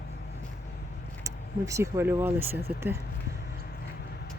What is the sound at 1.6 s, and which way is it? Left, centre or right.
Speech, centre.